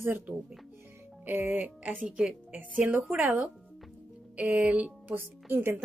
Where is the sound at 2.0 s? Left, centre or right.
Centre.